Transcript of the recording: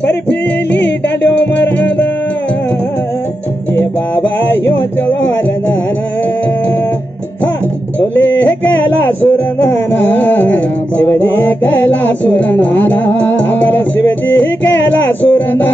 बर्फीली डांडो मरादा ये बाबा यो चलो रंदाना। हाँ बोले कैलासुरनाना शिवजी कैलासुरनाना हमारे शिवजी कैलासुरनाना।